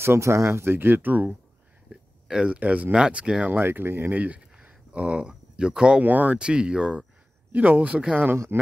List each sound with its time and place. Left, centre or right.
0.0 s speech: right
1.9 s a sound: centre
2.5 s speech: right
2.9 s speech: right
3.5 s speech: right
4.6 s a sound: right
5.6 s speech: centre
6.0 s speech: right
6.4 s speech: centre
7.5 s speech: right